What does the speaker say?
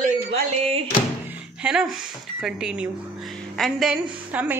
वाले है ना, continue. And then अब मैं।